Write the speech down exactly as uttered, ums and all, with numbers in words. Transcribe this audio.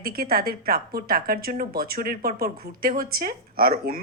একদিকে তাদের প্রাপ্য টাকার জন্য বছরের পর পর ঘুরতে হচ্ছে, আর অন্য।